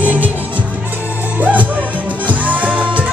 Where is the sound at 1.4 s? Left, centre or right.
Right.